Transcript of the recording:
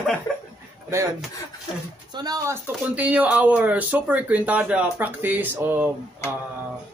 Dayon. So now, as to continue our super kwintada practice of